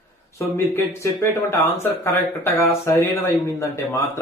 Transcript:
So మీరు చెప్పేటువంటి answer correct గా సరైనదై ఉండిందంటే మాత్రం.